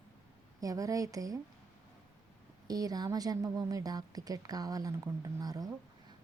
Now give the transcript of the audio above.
ఎవరైతే ఈ రామజన్మభూమి dock ticket కావాలనుకుంటున్నారో.